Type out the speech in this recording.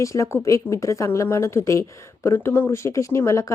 ऋषिकेशला खूप एक मित्र चांगला मानत होते, परंतु मग ऋषिकेशने मला का